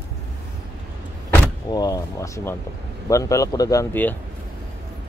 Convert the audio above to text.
Wah, masih mantap. Ban pelek udah ganti ya.